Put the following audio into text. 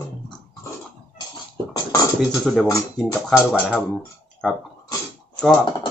ฟินสุดๆเดี๋ยวผมกินกับข้าวดีกว่านะครับผมครับ ก็